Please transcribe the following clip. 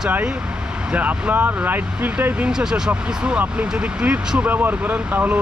চাই যে আপনার রাইট ফিলটাই দিন শেষে সব কিছু। আপনি যদি ক্লিট শু ব্যবহার করেন তাহলে।